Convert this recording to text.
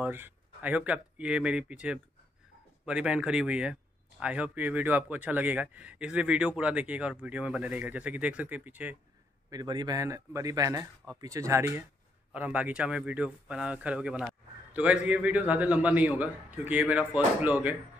और I hope कि आप, ये मेरी पीछे बड़ी बहन खड़ी हुई है। I hope कि ये वीडियो आपको अच्छा लगेगा, इसलिए वीडियो पूरा देखिएगा और वीडियो में बने रहिएगा। जैसे कि देख सकते हैं पीछे मेरी बड़ी बहन है और पीछे झाड़ी है और हम बागीचा में वीडियो बना खड़े होकर बना। तो गाइस ये वीडियो ज़्यादा लंबा नहीं होगा क्योंकि ये मेरा फर्स्ट व्लॉग है।